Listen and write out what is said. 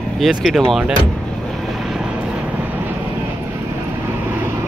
ये इसकी डिमांड है।